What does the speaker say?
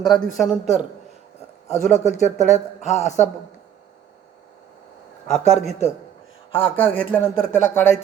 15 दिवसानंतर अझोला कल्चर तळ्यात हा असा आकार घेतं. हा आकार घेतल्यानंतर त्याला काढायचं.